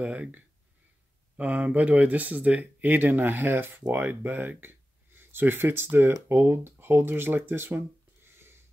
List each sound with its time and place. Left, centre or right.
0.0 s speech: right